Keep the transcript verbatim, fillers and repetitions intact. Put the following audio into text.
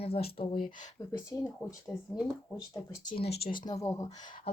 Не влаштовує. Ви постійно хочете змін, хочете постійно щось нового.